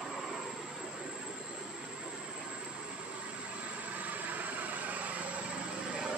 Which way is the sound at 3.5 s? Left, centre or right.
Right.